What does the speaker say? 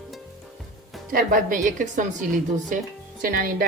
ત્યારબાદ મેં એક એક ચમચી લીધું છે ચણાની દાળ.